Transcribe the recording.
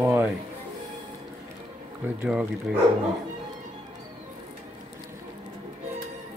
Boy. Good doggy, big boy.